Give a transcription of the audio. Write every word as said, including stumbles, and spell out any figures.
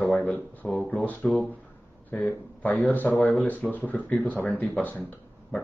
Survival. So close to say five year survival is close to fifty to seventy percent. But.